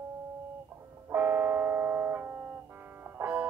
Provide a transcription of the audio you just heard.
(no speech)